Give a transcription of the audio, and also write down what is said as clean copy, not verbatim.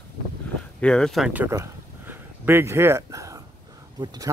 Yeah, this thing took a big hit with the time.